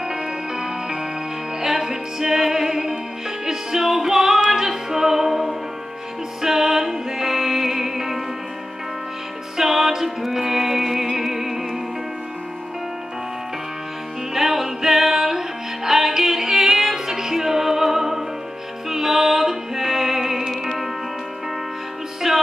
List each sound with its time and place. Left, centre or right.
0.1 s music: centre
9.6 s music: centre
14.3 s music: centre
22.2 s music: centre